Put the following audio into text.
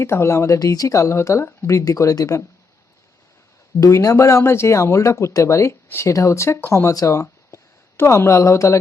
তাহলে আমাদের রিজিক আল্লাহ তাআলা বৃদ্ধি করে দিবেন। 2 নাম্বার আমরা যে আমলটা করতে পারি সেটা হচ্ছে ক্ষমা চাওয়া। তো আমরা আল্লাহ তাআলার